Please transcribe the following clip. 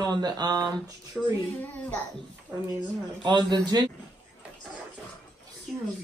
On the tree. I mean, on the ginger.